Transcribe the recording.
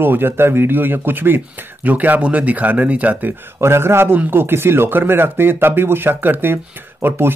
हो जाता है, वीडियो या कुछ भी जो कि आप उन्हें दिखाना नहीं चाहते। और अगर आप उनको किसी लॉकर में रखते हैं तब भी वो शक करते हैं और पूछते।